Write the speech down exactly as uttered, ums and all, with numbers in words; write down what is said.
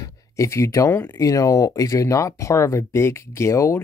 If you don't, you know, if you're not part of a big guild,